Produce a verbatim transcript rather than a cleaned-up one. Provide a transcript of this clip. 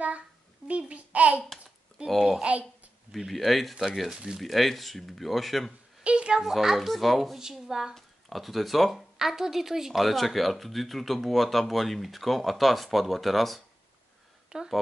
B B osiem. O. B B osiem. B B osiem, tak jest. B B osiem, czyli B B osiem. I znowu Zwał jak zwał. Używa. A tutaj co? A tutaj coś Ale czekaj, R dwa D dwa to była ta była limitką, a ta wpadła teraz. To?